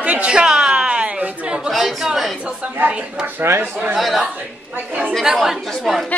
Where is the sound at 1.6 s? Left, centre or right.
Centre.